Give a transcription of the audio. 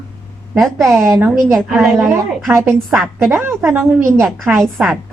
แล้วแต่น้องวินอยากทายอะไร อะไรก็ได้ ทายเป็นสัตว์ก็ได้ ถ้าน้องวินอยากทายสัตว์